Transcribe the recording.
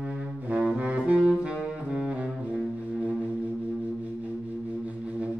(no speech)